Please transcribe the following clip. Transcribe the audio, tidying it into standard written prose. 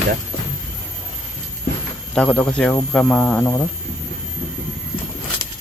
Takot ako kasi ako baka maano ko to.